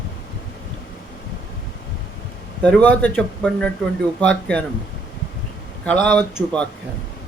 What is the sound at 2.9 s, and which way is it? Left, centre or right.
Speech, centre.